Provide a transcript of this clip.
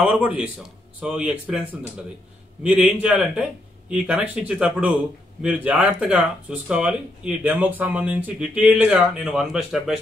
Hour కూడా చేసాం. So ఈ ఎక్స్పీరియన్స్ ఉంటుంది. మీరు ఏం చేయాలంటే ఈ కనెక్షన్ ఇచ్చేటప్పుడు మీరు జాగ్రత్తగా చూసుకోవాలి. ఈ డెమోకి సంబంధించి డీటెయిల్డ్గా నేను one by step by.